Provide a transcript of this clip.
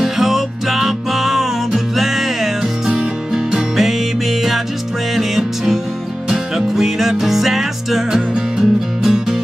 Hoped our bond would last. Maybe I just ran into the queen of disaster.